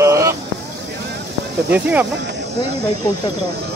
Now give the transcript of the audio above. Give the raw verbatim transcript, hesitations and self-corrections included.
तो देसी में अपना? नहीं नहीं भाई, कोटा क्रॉस।